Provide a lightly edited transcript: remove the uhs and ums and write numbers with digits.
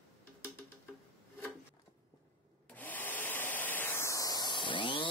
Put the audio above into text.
(no speech)